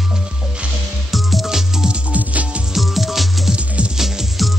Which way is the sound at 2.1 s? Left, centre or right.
Right.